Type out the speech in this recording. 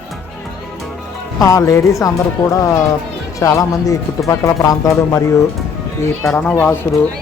ఆ లేడీస్ అందరూ కూడా చాలామంది చుట్టుపక్కల ప్రాంతాలు మరియు ఈ పెడన వాసులు.